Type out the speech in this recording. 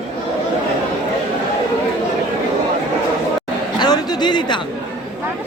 আর ওরে তো দিয়ে দিতাম।